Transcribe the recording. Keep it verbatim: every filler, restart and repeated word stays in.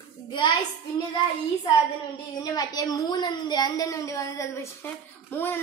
Guys. പിന്നെ ഇതാ ഈ സാധനമുണ്ട്. ഇതിന്റെ മറ്റേ മൂന്നെണ്ണം രണ്ടെണ്ണം ഉണ്ട് വന്നത്, പക്ഷേ മൂന്നെണ്ണം.